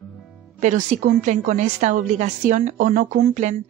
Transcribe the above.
Pero si cumplen con esta obligación o no cumplen,